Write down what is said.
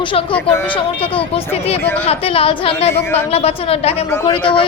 সংখ্যক কর্মী সমর্থকের উপস্থিতি এবং হাতে লাল ঝান্ডা এবং বাংলা বাঁচানোর ডাকে মুখরিত হয়ে।